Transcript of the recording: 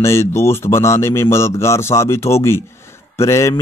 नए दोस्त बनाने में मददगार साबित होगी। प्रेमी।